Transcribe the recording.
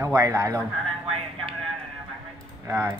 Nó quay lại luôn. Rồi.